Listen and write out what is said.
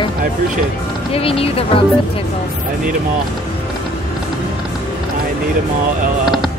I appreciate it. Giving you the rubs and tickles. I need them all. I need them all, LL.